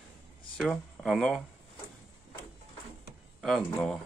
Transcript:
Все, оно.